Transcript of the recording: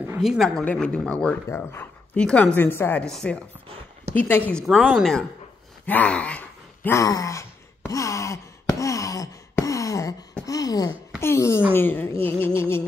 He's not going to let me do my work, y'all. He comes inside himself. He think he's grown now. Ah, ah, ah, ah, ah, ah.